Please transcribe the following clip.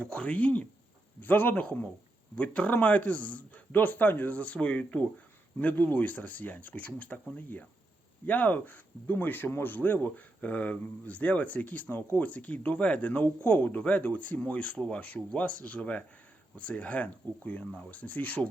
Україні за жодних умов. Ви тримаєтесь до останнього за свою ту недолугість росіянську. Чомусь так воно є. Я думаю, що, можливо, з'явиться якийсь науковець, який доведе, науково доведе оці мої слова, що у вас живе оцей ген україноненависності, і що